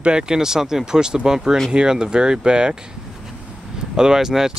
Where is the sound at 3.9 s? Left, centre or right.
Centre.